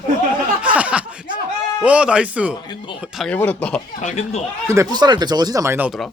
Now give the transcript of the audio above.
와, 나이스. 당했노. 당해버렸다. 당했노. 근데 풋살 할 때 저거 진짜 많이 나오더라.